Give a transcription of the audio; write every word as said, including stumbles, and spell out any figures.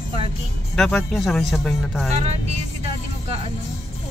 Parking. Dapat nga sabay-sabay na tayo. Para hindi si daddy magkaano.